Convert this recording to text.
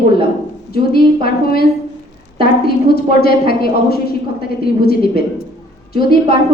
বললাম, যদি পারফরমেন্স তার ত্রিভুজ পর্যায়ে থাকে, অবশ্যই শিক্ষক তাকে ত্রিভুজই দিবেন। যদি পারফরমেন্স